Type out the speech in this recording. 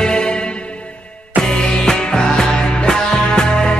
Day by night.